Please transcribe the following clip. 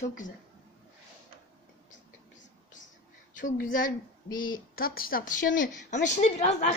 Çok güzel. Çok güzel bir tatlış tatlış yanıyor. Ama şimdi biraz daha.